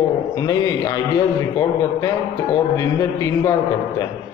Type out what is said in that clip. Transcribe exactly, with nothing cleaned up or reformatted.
नहीं नहीं, ideas record करते हैं और दिन में तीन बार करते हैं।